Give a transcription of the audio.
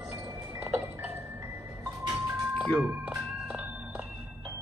के हो?